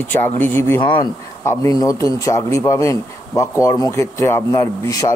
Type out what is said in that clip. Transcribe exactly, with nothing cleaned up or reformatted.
চাকরিজীবী হন, আপনি নতুন চাকরি পাবেন বা কর্মক্ষেত্রে আপনার বিশাল।